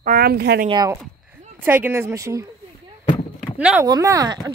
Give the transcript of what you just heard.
Alright, I'm heading out. Taking this machine. No, I'm not.